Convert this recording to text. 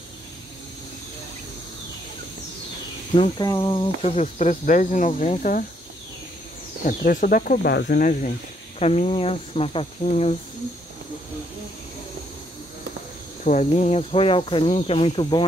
Não tem, deixa eu ver os preços, R$10,90. É preço da Cobasi, né, gente? Caminhas, macaquinhos, toalhinhas, Royal Canin, que é muito bom.